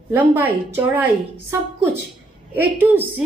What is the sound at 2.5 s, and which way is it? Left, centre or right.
Speech, centre.